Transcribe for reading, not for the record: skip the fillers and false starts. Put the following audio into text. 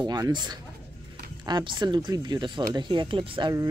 Ones. Absolutely beautiful. The hair clips are